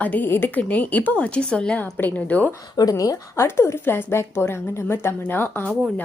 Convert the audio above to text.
அது எதுக்குன்னு இப்போ வச்சு சொல்ல அப்படின்னதும் உடனே அடுத்து ஒரு ஃப்ளாஷ்பேக் போகிறாங்க நம்ம தமன்னா. ஆவோன்னா.